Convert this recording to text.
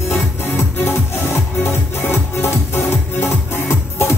(no speech)